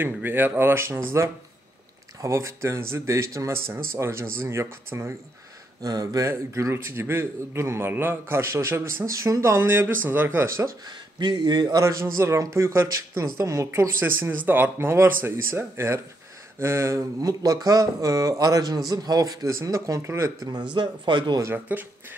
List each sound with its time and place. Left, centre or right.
0.0 s a man's voice: right
5.8 s speech: right
6.2 s a man's voice: right
11.1 s speech: right
11.8 s a man's voice: right
19.4 s speech: right
20.7 s speech: right
21.7 s speech: right